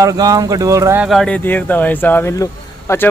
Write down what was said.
और गांव का डोल रहा है गाड़ी देखता भाई साहब इन लोग। अच्छा।